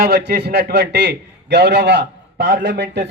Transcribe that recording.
వచ్చేసినటువంటి గౌరవ పార్లమెంటు.